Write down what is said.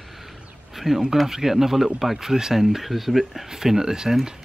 I think I'm going to have to get another little bag for this end because it's a bit thin at this end.